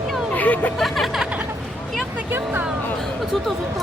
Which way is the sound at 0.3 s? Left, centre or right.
Left.